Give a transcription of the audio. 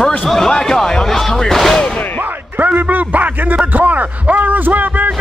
First black eye on his career. Baby Blue back into the corner. Iris Ware being.